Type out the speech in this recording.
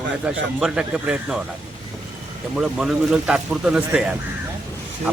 होण्याचा 100% प्रयत्न होणार. त्यामुळं मनोमिलन तात्पुरतं नसतं यार.